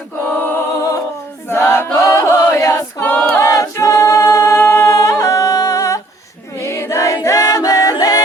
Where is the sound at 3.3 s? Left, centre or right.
Left.